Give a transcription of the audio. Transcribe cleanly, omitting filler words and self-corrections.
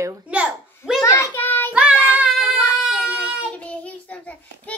No. Bye, guys. Bye. Thanks for watching. Make sure to give me a huge thumbs up.